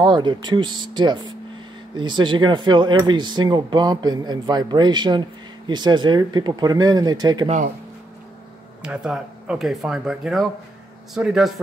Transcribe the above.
Hard, they're too stiff. He says you're going to feel every single bump and vibration. He says people put them in and they take them out. I thought, okay, fine, but you know, that's what he does for.